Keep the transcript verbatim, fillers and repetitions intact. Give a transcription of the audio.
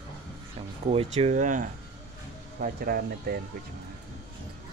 ខ្ញុំគួរជឿផ្លែច្រើនមែនទែនក្រូចឆ្មា។